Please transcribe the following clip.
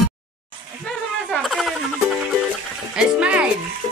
Pero naman sa akin. Ay, smile!